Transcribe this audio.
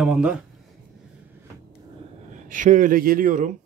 Zamanda şöyle geliyorum.